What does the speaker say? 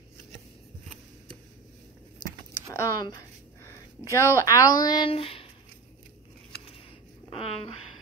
Joe Allen.